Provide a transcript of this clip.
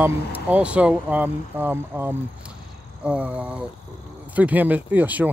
Also, 3 p.m. Yeah, show.